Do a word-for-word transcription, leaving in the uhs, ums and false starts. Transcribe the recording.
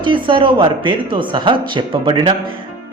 చేశారో వారి పేరుతో సహా చెప్పబడిన.